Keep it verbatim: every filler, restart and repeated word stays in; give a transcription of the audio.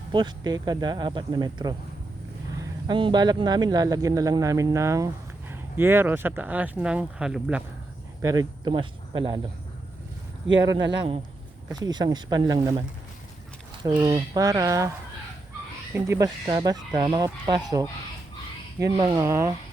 Poste kada apat na metro. Ang balak namin, lalagyan na lang namin ng yero sa taas ng hollow block. Pero tumas palalo. Yero na lang kasi isang span lang naman. So para hindi basta-basta makapasok yung mga.